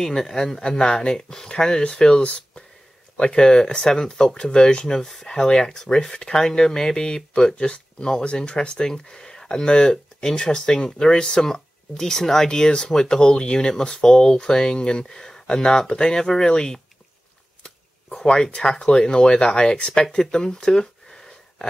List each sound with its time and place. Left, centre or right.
0.0 s speech: centre
0.7 s speech: left
2.2 s speech: left
3.2 s speech: left
4.8 s speech: centre
7.5 s speech: left
8.4 s speech: left
11.4 s speech: centre
12.4 s speech: left
18.2 s speech: left